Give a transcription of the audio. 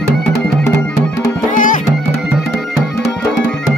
(no speech)